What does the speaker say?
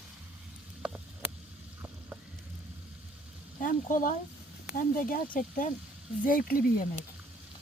Hem kolay hem de gerçekten zevkli bir yemek.